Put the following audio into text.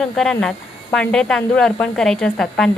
शंकरांना पांढरे तांदूळ अर्पण करायचे असतात. पांढरे.